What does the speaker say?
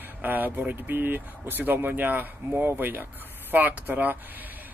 боротьбі, усвідомлення мови як фактора.